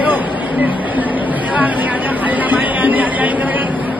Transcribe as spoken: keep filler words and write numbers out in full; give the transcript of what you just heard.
මේ අලියා අයින් කරගන්න.